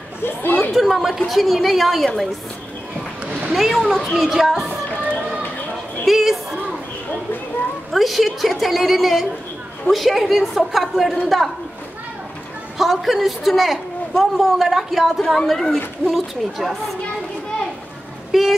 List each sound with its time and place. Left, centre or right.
0.2 s speech: left
0.7 s a man's voice: centre
3.3 s a sound: right
3.5 s a man's voice: centre
4.2 s music: centre
6.0 s a man's voice: centre
7.9 s a man's voice: centre
12.7 s a man's voice: centre
18.3 s a man's voice: centre